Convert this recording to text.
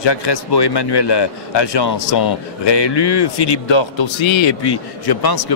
Jacques Crespo et Emmanuel Agent sont réélus, Philippe Dort aussi, et puis je pense que